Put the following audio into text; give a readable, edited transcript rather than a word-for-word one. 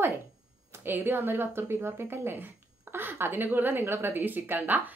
പോരെ? ഏറി വന്നൊരു 10 റുപ്യ 20 റുപ്യൊക്കെ അല്ലേ, അതിന് കൂടുതൽ നിങ്ങൾ പ്രതീക്ഷിക്കണ്ട.